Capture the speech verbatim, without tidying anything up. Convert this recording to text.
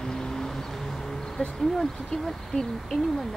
Does anyone, did even, did anyone